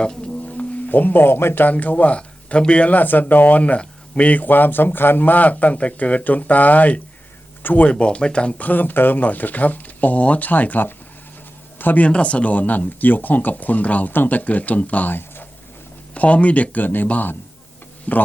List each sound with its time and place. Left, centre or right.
0.0 s speech: centre
0.4 s music: left
1.6 s speech: left
4.3 s speech: left
7.9 s a man's voice: left
12.0 s speech: left
16.1 s speech: left